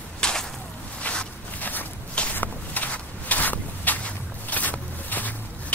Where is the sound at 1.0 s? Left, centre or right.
Left.